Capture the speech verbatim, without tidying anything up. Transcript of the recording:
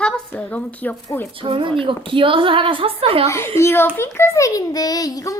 사봤어요. 너무 귀엽고 예쁜 저는 이거 귀여워서 하나 샀어요. 이거 핑크색인데 이것.